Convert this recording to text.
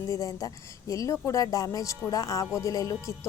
ಬಂದಿದೆ ಅಂತ. ಎಲ್ಲೂ ಕೂಡ ಡ್ಯಾಮೇಜ್ ಕೂಡ ಆಗೋದಿಲ್ಲ, ಎಲ್ಲೂ ಕಿತ್ತು.